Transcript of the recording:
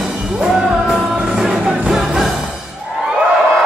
Oh,